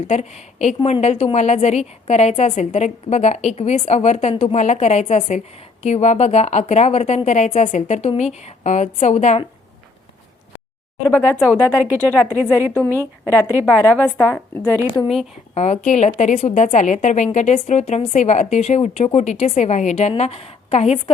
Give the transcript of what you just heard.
तर एक मंडल तुम्हाला जरी करायचं असेल तर बघा 21 आवर्तन तुम्हाला करायचं असेल किंवा बघा 11 आवर्तन करायचं असेल तर तुम्ही 14, तर बघा 14 तारखेच्या रात्री जरी तुम्ही रात्री 12 वाजता जरी तुम्ही केलं तरीसुद्धा चालेल. तर व्यंकटेश स्तोत्रम सेवा अतिशय उच्च कोटीची सेवा आहे. ज्यांना काहीच